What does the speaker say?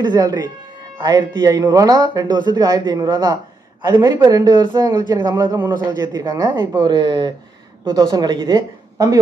Salary 1500வானா 2 வருஷத்துக்கு 1500 தான். அதுமாரி இப்போ 2 வருஷம் கழிச்சு எனக்கு சம்பளத்தில் 3 வருஷம் கழிச்சு ஏற்றிருக்காங்க. இப்போ ஒரு 2000 கிடைக்கிது. தம்பி.